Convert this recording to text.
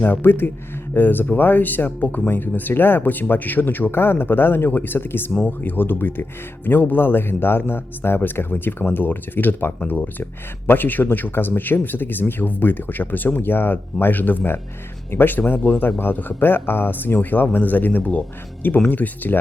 Пити, запиваюся, поки в мене ніхто не стріляє, потім бачу ще одного чувака, нападаю на нього і все-таки змог його добити. В нього була легендарна снайперська гвинтівка мандалорців і джетпак мандалорців. Бачив ще одного чувака з мечем і все-таки зміг його вбити, хоча при цьому я майже не вмер. Як бачите, в мене було не так багато ХП, а синього хіла в мене взагалі не було. І по мені хтось стріляє.